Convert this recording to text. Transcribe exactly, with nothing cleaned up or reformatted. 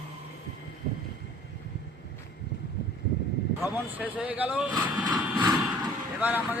ভ্রমণ শেষ হয়ে গেল। এবার আমাদের।